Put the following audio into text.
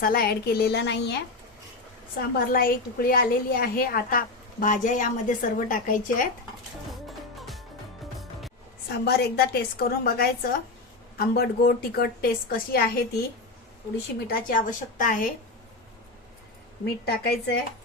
मसाला add केलेला नाही आहे. सांबारला एक उकळी आलेली आहे. आता भाज्या यामध्ये सर्व टाकायच्या आहेत. सांबार एकदा टेस्ट करून बघायचं, आंबट, गोड, तिखट टेस्ट कशी आहे ती. थोडीशी मिठाची आवश्यकता आहे, मीठ टाकायचं आहे.